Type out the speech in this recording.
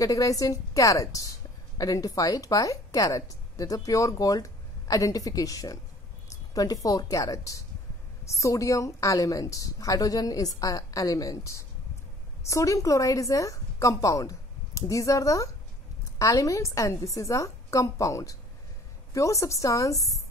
Categorized in carat, identified by carat, that is a pure gold identification. 24 carat. Sodium element, hydrogen is an element. Sodium chloride is a compound. These are the elements and this is a compound. Pure substance.